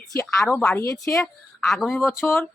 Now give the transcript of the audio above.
আরও বাড়িয়েছে। আগামী বছর।